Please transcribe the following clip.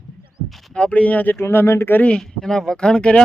આપણી અહીંયા જે ટુર્નામેન્ટ કરી એના વખાણ કર્યા.